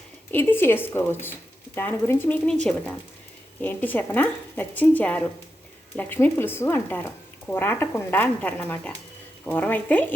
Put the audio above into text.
ఇది చేసుకోవచ్చు. దాని గురించి మీకు నేను చెబుతాను. ఏంటి చెప్పనా? లచ్చించారు, లక్ష్మీ పులుసు అంటారు, కూరాటకుండ అంటారన్నమాట. పూర్వం అయితే.